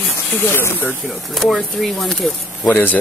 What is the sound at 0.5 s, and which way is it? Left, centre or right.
Speech, left.